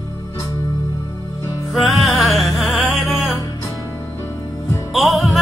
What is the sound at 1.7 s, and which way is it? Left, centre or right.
Music, centre.